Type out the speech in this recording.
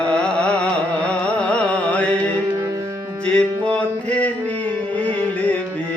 যে পথে নিলে।